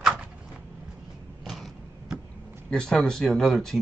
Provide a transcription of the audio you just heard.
It's time to see another team.